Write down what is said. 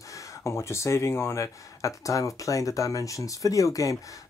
And what you're saving on it at the time of playing the Dimensions video game.